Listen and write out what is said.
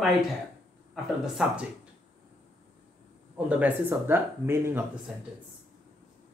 Might have after the subject on the basis of the meaning of the sentence.